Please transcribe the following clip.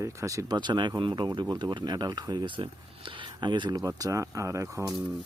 খাসির বাচ্চা না, এখন মোটামুটি বলতে পারেন অ্যাডাল্ট হয়ে গেছে। আগে ছিল বাচ্চা, আর এখন।